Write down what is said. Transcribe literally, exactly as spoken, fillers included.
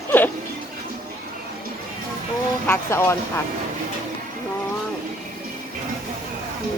โอ้ผักสะออนผัก น้อง